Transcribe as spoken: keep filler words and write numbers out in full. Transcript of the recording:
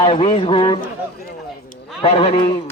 वीस गुण परभणी.